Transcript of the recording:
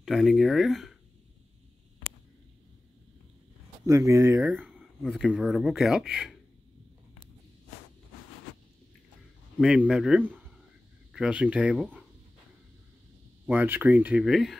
Dining area. Living area with a convertible couch. Main bedroom, dressing table, widescreen TV.